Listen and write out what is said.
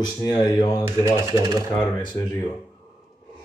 Ukusnija i ona za vas dobra karma i sve živo.